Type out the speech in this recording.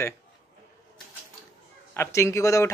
अब चिंकी को तो उठा।